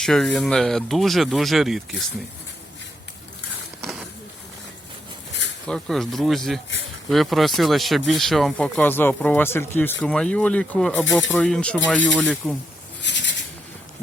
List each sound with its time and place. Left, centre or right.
0.0 s speech: centre
5.6 s speech: centre
13.0 s a sound: left